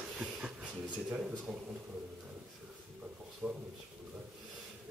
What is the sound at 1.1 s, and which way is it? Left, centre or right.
Speech, centre.